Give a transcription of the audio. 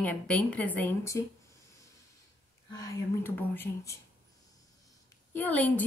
É bem presente. Ai, é muito bom, gente. E além